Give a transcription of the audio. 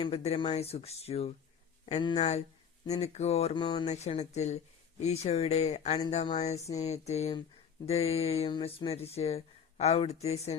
ഭദ്രമായി സൂക്ഷിച്ചു. എന്നാൽ നിനക്ക് ഓർമ്മ വന്ന ക്ഷണത്തിൽ ഈശോയുടെ അനന്തമായ സ്നേഹത്തെയും ദയയെയും സ്മരിച്ച് അവിടുത്തെ.